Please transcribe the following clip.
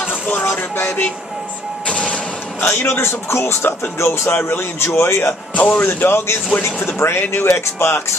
400, baby. You know, there's some cool stuff in Ghost that I really enjoy. However, the dog is waiting for the brand new Xbox.